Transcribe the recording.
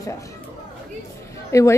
Faire. Et ouais.